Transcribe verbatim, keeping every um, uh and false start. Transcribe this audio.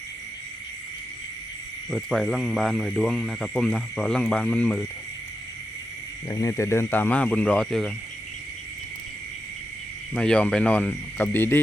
เปิดไฟหลังบ้านไว้ดวงนะครับผมนะเพราะหลังบ้านมันมืด อย่างนี้แต่เดินตามมาบนรถอยู่กัน ไม่ยอมไปนอนกับดีดี